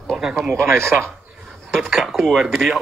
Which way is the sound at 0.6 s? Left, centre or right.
Right.